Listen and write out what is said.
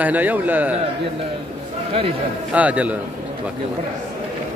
هنايا ولا؟ لا، ديال الخارج هذا. ديال تبارك الله.